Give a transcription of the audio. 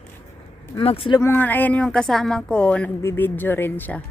Magsulubungan, ayan yung kasama ko, nagbibideo rin siya.